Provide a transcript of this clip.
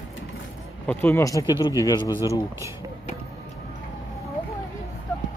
Pa tu imaš neke druge vježbe za ruke. A ovo je isto.